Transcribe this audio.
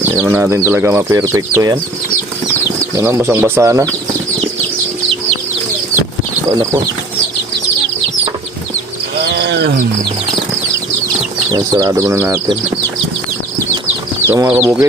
Hindi naman natin talaga ma-perfecto yan. Yan ang basang-basa na. Oh, nako. Yan, sarado muna natin. Ito mga kabukid.